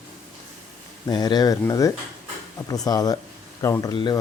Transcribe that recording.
നേരെ വരുന്നത് പ്രസാദ കൗണ്ടറിൽ.